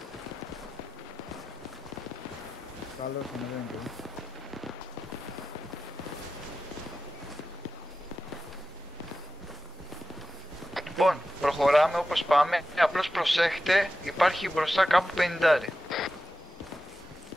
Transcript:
Καλώς ανεβαίνει. Λοιπόν, προχωράμε όπως πάμε, απλώς προσέχτε, υπάρχει μπροστά κάπου 50.